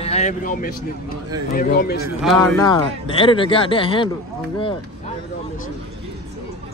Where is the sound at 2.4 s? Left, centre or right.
Centre.